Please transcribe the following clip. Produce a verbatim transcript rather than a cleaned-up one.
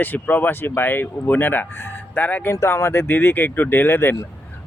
প্রবাসী ভাই বোনেরা, তারা কিন্তু আমাদের দিদিকে একটু ঢেলে দেন।